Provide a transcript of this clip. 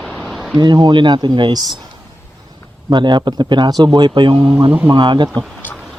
Yan yung huli natin, guys. Bale, apat na piraso. Buhay pa yung ano, mga agat, oh.